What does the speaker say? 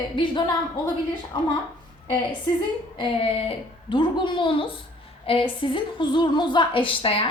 Bir dönem olabilir ama sizin durgunluğunuz sizin huzurunuza eşdeğer.